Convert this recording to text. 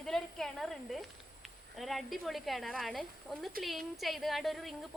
ഇതിലൊരു കിണറുണ്ട്, ഒരു അടിപൊളി കിണറാണ്. ഒന്ന് ക്ലീൻ ചെയ്ത് കണ്ട് ഒരു റിങ്.